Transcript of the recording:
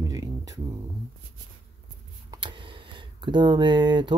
Into. 그 다음에 the.